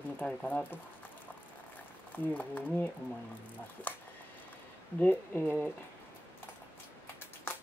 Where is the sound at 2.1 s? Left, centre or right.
Left.